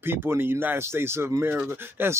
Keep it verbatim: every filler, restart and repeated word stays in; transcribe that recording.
People in the United States of America. That's